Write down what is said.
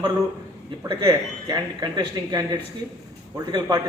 నెంబర్లు ఇప్పటికే కంటెస్టింగ్ క్యాండిడేట్స్కి పొలిటికల్ పార్టీ.